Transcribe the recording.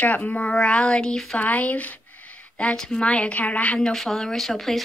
Morality 5. That's my account. I have no followers, so please.